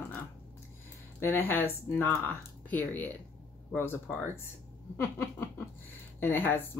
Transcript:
Don't know. Then it has nah, period, Rosa Parks. And it has